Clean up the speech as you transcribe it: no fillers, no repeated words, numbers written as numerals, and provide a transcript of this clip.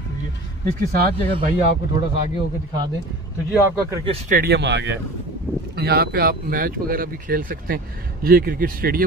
है। इसके साथ ही अगर भाई आपको थोड़ा सा आगे होकर दिखा दें तो ये आपका क्रिकेट स्टेडियम आ गया है। यहाँ पे आप मैच वगैरह भी खेल सकते हैं। ये क्रिकेट स्टेडियम।